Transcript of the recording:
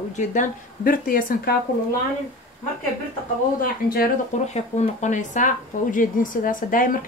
Ujeedaan birta yaysan kaa kululaanin. Markay birta qabowdahay, canjeerada quruxay kuu noqonaysaa. Waa ujeediin sidaas hadaay. Marka.